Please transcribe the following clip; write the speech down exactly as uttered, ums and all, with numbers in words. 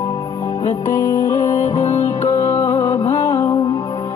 मैं तेरे दिल को भाऊं।